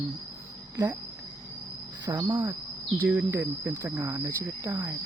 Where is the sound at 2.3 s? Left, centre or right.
Right.